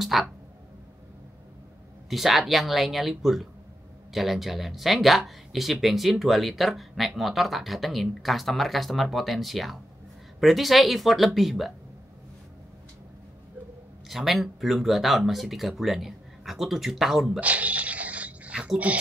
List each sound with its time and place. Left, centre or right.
0.0 s speech: centre
2.0 s speech: centre
14.0 s speech: centre
17.4 s a sound: centre